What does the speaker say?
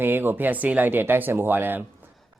ရေးကိုဖျက်ဆီးလိုက်တဲ့တိုက်စစ်မှူးဟာလန်။